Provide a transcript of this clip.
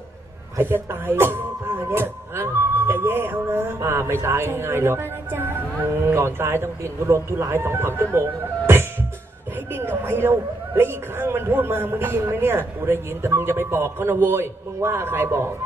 หายจะตายป้าเนี่ย ฮะ จะแย่เอานะ ป้าไม่ตายง่ายๆหรอก ป้านะจ๊ะ ก่อนตายต้องดิ้นทุรนทุราย2-3 ชั่วโมง ให้ดิ้นทำไมเราและอีกครั้งมันพูดมามึงได้ยินไหมเนี่ย กูได้ยินแต่มึงจะไปบอกเขานะเว้ย มึงว่าใครบอก